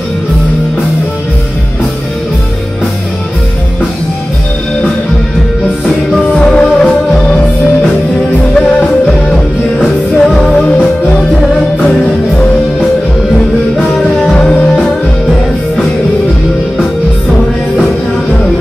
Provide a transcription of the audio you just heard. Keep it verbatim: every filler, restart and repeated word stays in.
もしも全てが幻想だって言うなら別にそれで構わ。